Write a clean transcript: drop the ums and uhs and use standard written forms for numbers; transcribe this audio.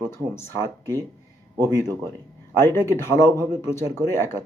প্রথম সাদকে অভিহিত করে, আর এটাকে ঢালাওভাবে প্রচার করে।